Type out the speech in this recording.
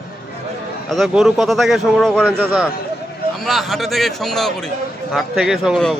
আচ্ছা, গরু কোথা থেকে সংগ্রহ করেন চাচা? আমরা হাটে থেকে সংগ্রহ করি। হাট থেকে সংগ্রহ।